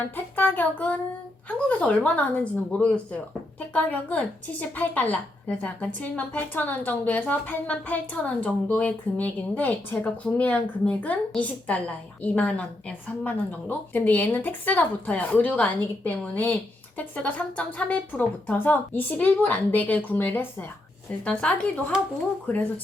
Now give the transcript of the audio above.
택 가격은 한국에서 얼마나 하는지는 모르겠어요. 택 가격은 78달러. 그래서 약간 78,000원 정도에서 88,000원 정도의 금액인데 제가 구매한 금액은 20달러예요. 2만원에서 3만원 정도? 근데 얘는 tax가 붙어요. 의류가 아니기 때문에 tax가 3.31% 붙어서 21불 안 되게 구매를 했어요. 일단 싸기도 하고 그래서.